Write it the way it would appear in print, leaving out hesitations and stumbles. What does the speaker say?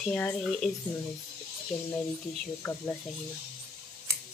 Here he is known his كلمة تيشو قبل سهينة.